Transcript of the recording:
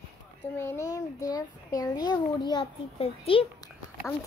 तो मैंने ड्रेस पहन लिया, वो रही आपकी पति। हम।